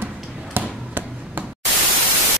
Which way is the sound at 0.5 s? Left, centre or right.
Right.